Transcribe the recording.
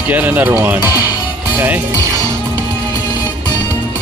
Get another one. Okay.